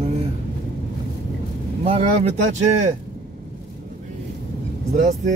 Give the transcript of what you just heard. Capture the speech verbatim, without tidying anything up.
Мара, метаче! Здрасти!